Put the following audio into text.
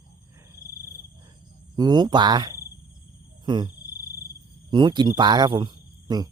งูป่า งูกินปลาครับผม นี่